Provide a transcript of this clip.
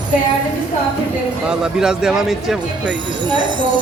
Değerli misafirlerimiz, Vallahi biraz devam edeceğim Ufuk Bey. İzin.